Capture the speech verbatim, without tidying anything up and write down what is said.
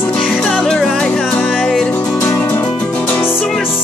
The color I hide. So.